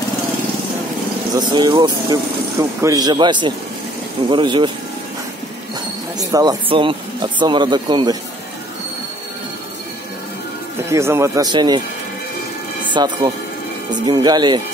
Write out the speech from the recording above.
За свою любовь к Вриджабаси Гуруджи стал отцом Радхакунды. Такие взаимоотношения садху с Бенгалией.